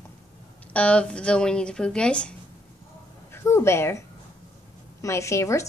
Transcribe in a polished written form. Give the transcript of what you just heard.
Of the Winnie the Pooh guys. Pooh Bear, my favorite.